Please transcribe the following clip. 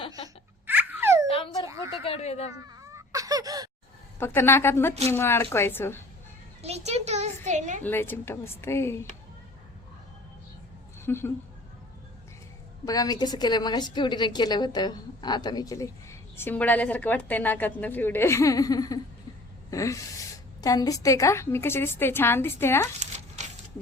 थांब बरं, फोटो काढूया थांब. फक्त नाकात नथनी म्हणून अडकवायचं. लय चिमटा बसतोय ना? लय चिमटा बसतोय. बघा मी कसं केलं. मग अशी पिवडीने केलं होतं, आता मी केले. शिंबड आल्यासारखं वाटतंय नाकात पिवडे. छान दिसते का? मी कशी दिसते? छान दिसते ना?